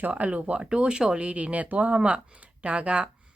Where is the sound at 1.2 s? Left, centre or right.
Right.